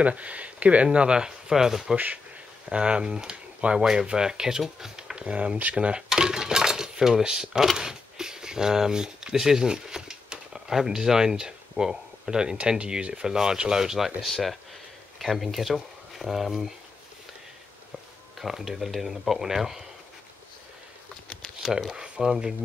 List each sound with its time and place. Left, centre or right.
0.0 s speech: right
0.9 s speech: right
2.7 s speech: right
3.8 s speech: centre
5.2 s speech: right
6.0 s speech: centre
18.4 s speech: centre
21.9 s a sound: right
22.2 s speech: centre